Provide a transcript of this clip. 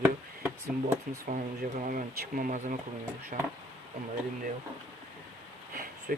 Sizin bu atınız falan olacak ama ben çıkma malzeme kullanıyorum şu an. Onlar elimde yok.